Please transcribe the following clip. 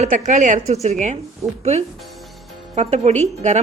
தக்காளி அரைச்சி வச்சுருக்கேன். உப்பு, வத்தப்பொடி, கரம்.